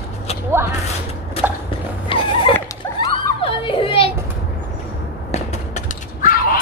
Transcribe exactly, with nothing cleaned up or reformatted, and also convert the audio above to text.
Wow.